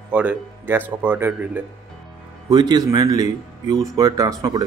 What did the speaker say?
or a gas operated relay, which is mainly used for a transformer.